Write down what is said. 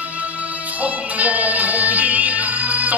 從王意。